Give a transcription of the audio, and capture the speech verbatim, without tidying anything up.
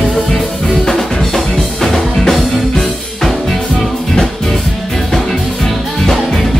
I got no reason to my home. Never on the ground, I'm telling.